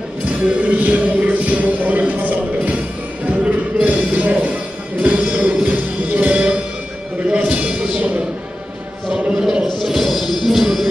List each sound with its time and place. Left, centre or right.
0.4 s speech: right
3.3 s music: right
7.2 s a sound: right
7.9 s music: right
9.1 s chant: centre
9.7 s music: centre